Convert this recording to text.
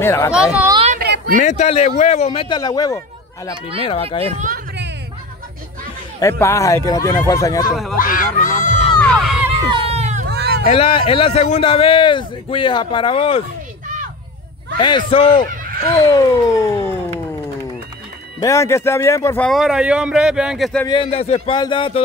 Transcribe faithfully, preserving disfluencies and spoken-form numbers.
Va a caer. Como hombre, pues. Métale huevo, métale huevo. A la primera va a caer. Es paja el que no tiene fuerza en esto. Es la, es la segunda vez, Cuilleja, para vos. Eso. Uh. Vean que está bien, por favor, ahí, hombre. Vean que está bien de su espalda. Todo.